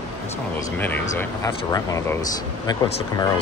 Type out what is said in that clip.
There's one of those minis. I have to rent one of those. I think once the Camaro's